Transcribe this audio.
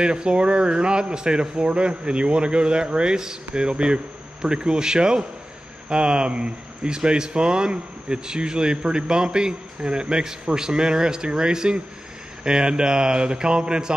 State of Florida or you're not in the state of Florida and you want to go to that race, it'll be a pretty cool show. Eastbay's fun. It's usually pretty bumpy and it makes for some interesting racing. And the confidence